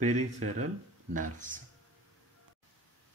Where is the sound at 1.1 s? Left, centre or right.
Right.